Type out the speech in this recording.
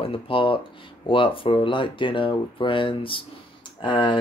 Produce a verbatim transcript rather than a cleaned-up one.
In the park or out for a light dinner with friends. And.